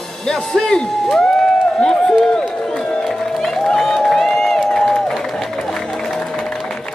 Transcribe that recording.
Merci. Merci.